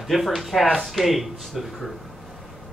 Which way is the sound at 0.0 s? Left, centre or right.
Centre.